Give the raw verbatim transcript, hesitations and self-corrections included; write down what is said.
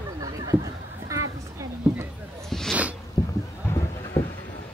あ、確かに。